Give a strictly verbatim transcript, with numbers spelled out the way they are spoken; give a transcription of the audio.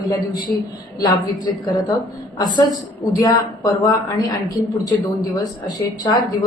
पहिल्या दिवशी लाभ वितरित करत आहोत. असंच उद्या, परवा आणि आणखीन पुढचे दोन दिवस असे चार दिवस.